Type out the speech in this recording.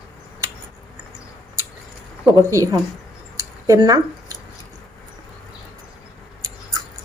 ปกติค่ะ เต็มนะ